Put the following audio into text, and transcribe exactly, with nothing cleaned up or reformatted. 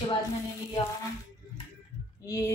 बाद मैंने लिया ये।